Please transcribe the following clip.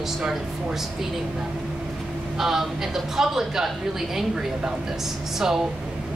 Started force feeding them. And the public got really angry about this. So.